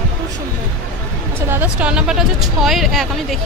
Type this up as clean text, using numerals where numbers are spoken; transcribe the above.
খুব সুন্দর। আচ্ছা দাদা, স্টল নাম্বারটা হচ্ছে 6-1, আমি দেখি।